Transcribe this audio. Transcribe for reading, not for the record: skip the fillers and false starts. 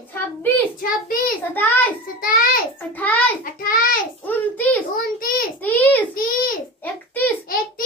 26, 26, 27, 27, 28, 28, 29, 29, 30, 31। 31।